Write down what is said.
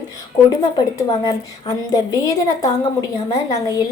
கொடுமைப்படுத்துவாங்க. அந்த வேதனை தாங்க முடியாமல் நாங்கள்.